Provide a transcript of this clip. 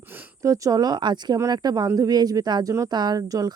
তো চলো, আজকে আমার একটা বান্ধবী আসবে, তার জন্য তার জল।